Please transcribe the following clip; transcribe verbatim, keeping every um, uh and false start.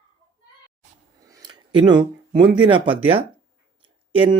ಇನ್ನು ಮುಂದಿನ ಪದ್ಯ. ಎನ್.